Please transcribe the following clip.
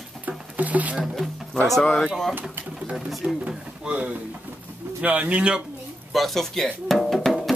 Ouais, ça va rek. Ça va. Vous êtes ici ou bien? Oui. Ñu ñëpp ba sauf kee.